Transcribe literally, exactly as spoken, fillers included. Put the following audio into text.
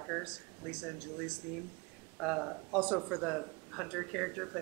Lisa and Julie's theme. Uh, also for the hunter character played.